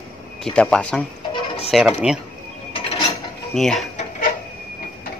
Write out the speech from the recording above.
Kita pasang serepnya. Ini ya.